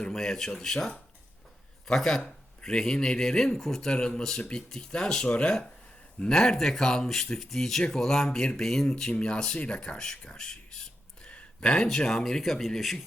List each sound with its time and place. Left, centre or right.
0.1 s speech: centre